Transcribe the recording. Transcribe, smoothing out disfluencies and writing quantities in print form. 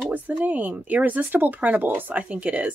What was the name? Irresistible Printables, I think it is.